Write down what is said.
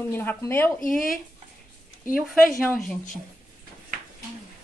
O menino já comeu e o feijão, gente.